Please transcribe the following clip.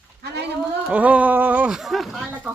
อะไรนะมือ โอ้โห ตายแล้วก็